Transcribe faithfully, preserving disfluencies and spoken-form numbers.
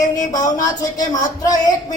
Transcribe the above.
ની ભાવના છે કે માત્ર એક.